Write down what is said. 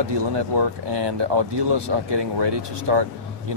Dealer network, and our dealers are getting ready to start,